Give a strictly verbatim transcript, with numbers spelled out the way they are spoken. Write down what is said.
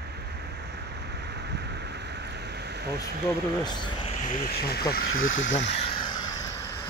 Ovo su dobre vesti. Vidjet ćemo kako će biti danas.